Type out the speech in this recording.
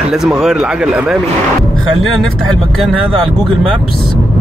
لازم أغير العجل الامامي. خلينا نفتح المكان هذا على Google Maps.